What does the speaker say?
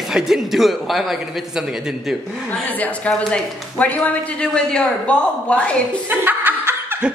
If I didn't do it, why am I going to admit to something I didn't do? Honestly, Oscar was like, what do you want me to do with your bald wipes?